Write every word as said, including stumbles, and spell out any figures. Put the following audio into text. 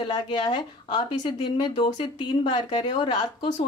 चला गया है। आप इसे दिन में दो से तीन बार करें और रात को सोने।